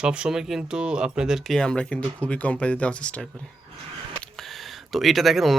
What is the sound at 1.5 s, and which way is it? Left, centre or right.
Speech, centre.